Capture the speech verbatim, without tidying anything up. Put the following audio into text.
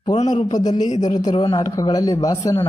ಪೂರ್ಣ ರೂಪದಲ್ಲಿ ದೊರೆತಿರುವ ನಾಟಕಗಳಲ್ಲಿ ಭಾಸನ.